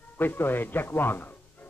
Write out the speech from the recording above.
Questo è Jack Warner.